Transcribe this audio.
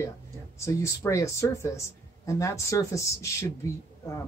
Yeah. So you spray a surface, and that surface should be